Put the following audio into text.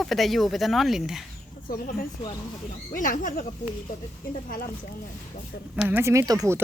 ไปแต่อยู่ไปแต่นอนหลินแท้ ผสมกับเป็นสวนค่ะพี่น้องวิหนังเฮือนเพื่อกระปูอยู่ต้นอินทผลัมสองหน่วยสองต้น มันสิมีตัวผู้